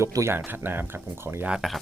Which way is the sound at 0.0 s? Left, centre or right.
Right.